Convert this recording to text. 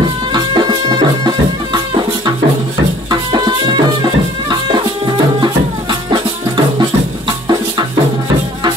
(no speech)